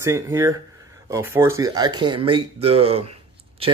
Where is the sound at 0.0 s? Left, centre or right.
Centre.